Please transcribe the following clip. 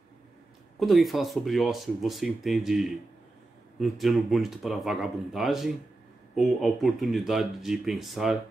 Quando alguém fala sobre ócio, você entende um termo bonito para vagabundagem ou a oportunidade de pensar,